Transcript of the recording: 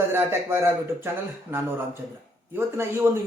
Tech by Ram YouTube channel. ನಾನು ರಾಮಚಂದ್ರ. ಇವತ್ತಿನ ಈ ಒಂದು